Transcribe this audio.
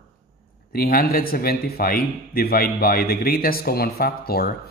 375 divided by the greatest common factor.